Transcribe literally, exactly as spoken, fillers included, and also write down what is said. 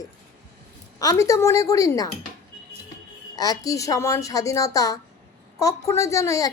আমি তো মনে করি না। একই সমান স্বাধীনতা কখনো যেন।